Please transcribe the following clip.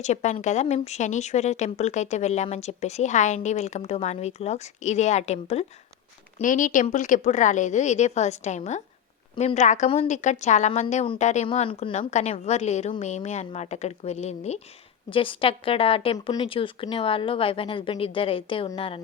చెప్పాను కదా, మేము శనీశ్వర టెంపుల్కి అయితే వెళ్ళామని చెప్పేసి. హాయ్ అండి, welcome to Manvi vlogs. ఇదే ఆ టెంపుల్. నేను ఈ టెంపుల్కి ఎప్పుడు రాలేదు, ఇదే ఫస్ట్ టైం. మేము రాకముందు ఇక్కడ చాలామందే ఉంటారేమో అనుకున్నాం, కానీ ఎవ్వరు లేరు, మేమే అనమాట అక్కడికి వెళ్ళింది. జస్ట్ అక్కడ టెంపుల్ని చూసుకునే వాళ్ళు wife and husband ఇద్దరు అయితే ఉన్నారనమాట.